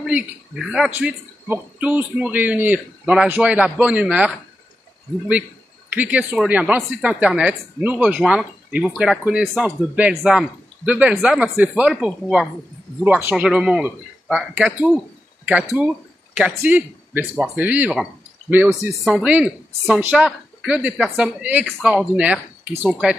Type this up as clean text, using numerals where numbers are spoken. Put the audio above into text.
Publique, gratuite pour tous nous réunir dans la joie et la bonne humeur. Vous pouvez cliquer sur le lien dans le site internet, nous rejoindre et vous ferez la connaissance de belles âmes. De belles âmes assez folles pour pouvoir vouloir changer le monde. Katou, Cathy, l'espoir fait vivre, mais aussi Sandrine, Sancha, que des personnes extraordinaires qui sont prêtes.